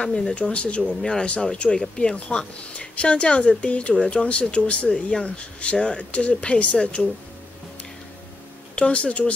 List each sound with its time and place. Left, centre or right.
0.0 s speech: centre
8.7 s speech: left